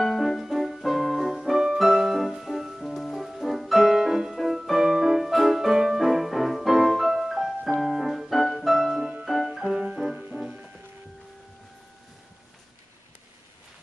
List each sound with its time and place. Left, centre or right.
0.0 s piano: centre
4.4 s music: centre
7.8 s keyboard: centre
9.2 s music: centre
9.7 s music: centre